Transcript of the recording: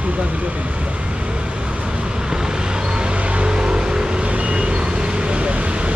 36.4。